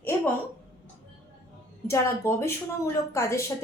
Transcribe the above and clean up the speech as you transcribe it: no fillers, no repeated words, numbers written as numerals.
এবং যারা গবেষণামূলক কাজের সাথে।